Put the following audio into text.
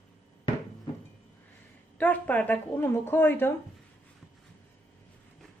4 bardak unumu koydum.